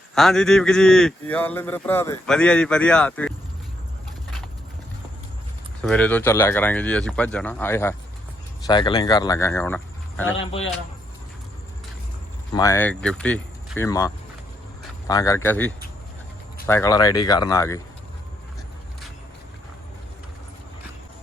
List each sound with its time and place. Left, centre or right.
0.1 s speech: centre
5.8 s speech: centre
10.3 s speech: centre
12.5 s speech: centre